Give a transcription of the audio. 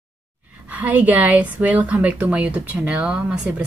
Hai guys, welcome back to my YouTube channel. Masih bersama